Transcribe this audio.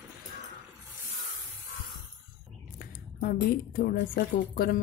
अभी थोड़ा सा कुकर में।